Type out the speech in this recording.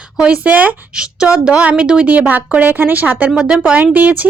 হয়েছে 14, আমি 2 দিয়ে ভাগ করে এখানে 7-এর মধ্যে পয়েন্ট দিয়েছি।